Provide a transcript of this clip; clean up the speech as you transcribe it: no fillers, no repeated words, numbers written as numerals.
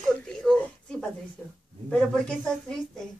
Contigo. Sí, Patricio. Pero ¿por qué estás triste?